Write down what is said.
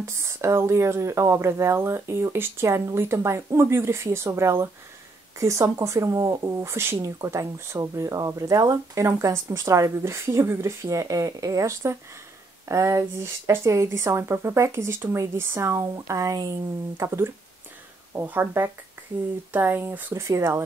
A ler a obra dela, eu este ano li também uma biografia sobre ela, que só me confirmou o fascínio que eu tenho sobre a obra dela. Eu não me canso de mostrar a biografia, a biografia é esta. Esta é a edição em paperback, existe uma edição em capa dura, ou hardback, que tem a fotografia dela.